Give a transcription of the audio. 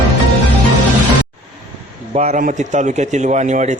बारामती तालुक्यातील वाणेवाडी.